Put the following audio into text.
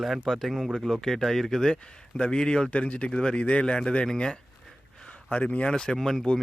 Land பார்த்தீங்க உங்களுக்கு locate ஆகிருக்குது. இந்த வீடியோவில் தெரிஞ்சிட்டு இருக்குது இதே லேண்டு தான் என்னங்க. அருமையான செம்மண் பூமி.